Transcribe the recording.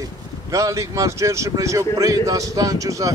Galic Marcel și Dumnezeu Preda Stanciu.